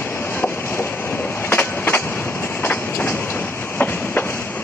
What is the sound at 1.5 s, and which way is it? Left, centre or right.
Train, left.